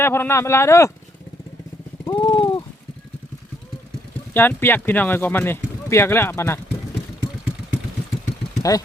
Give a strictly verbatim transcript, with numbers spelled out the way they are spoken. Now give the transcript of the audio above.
พอน้ำเวลาเด้อ โอ้ ยานเปียกพี่น้องไอ้ก็มันนี่เปียกแล้วมันน่ะ